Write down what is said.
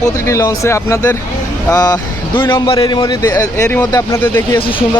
প্রতিটি লঞ্চে আপনাদের 2 নম্বর এরই মধ্যে আপনাদের দেখিয়েছি সুন্দর।